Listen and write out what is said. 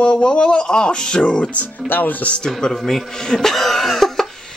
Whoa, whoa, whoa, whoa! Oh, shoot! That was just stupid of me.